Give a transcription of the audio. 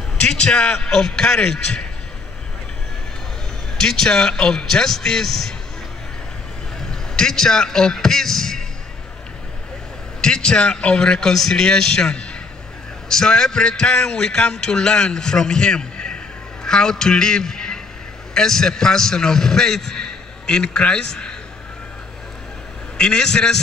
Teacher of courage, teacher of justice, teacher of peace, teacher of reconciliation. So every time we come to learn from him how to live as a person of faith in Christ, in his